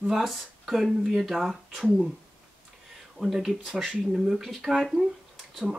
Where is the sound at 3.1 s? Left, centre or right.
Centre.